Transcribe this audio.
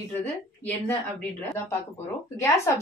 என்ன அப்படின்றத பார்க்க போறோம். கேஸ்.